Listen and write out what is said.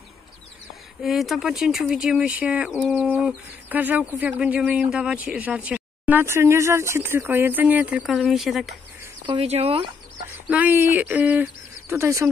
To po cięciu widzimy się u karzełków, jak będziemy im dawać żarcie. Znaczy nie żarcie, tylko jedzenie, tylko mi się tak powiedziało. No i tutaj są.